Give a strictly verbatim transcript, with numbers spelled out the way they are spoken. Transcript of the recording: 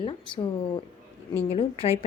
So நீங்களும் try.